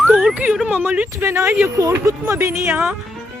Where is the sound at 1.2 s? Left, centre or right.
Right.